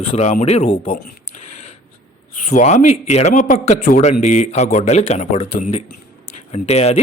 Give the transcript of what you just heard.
పరశురాముడి రూపం. స్వామి ఎడమ పక్క చూడండి, ఆ గొడ్డలి కనపడుతుంది. అంటే అది.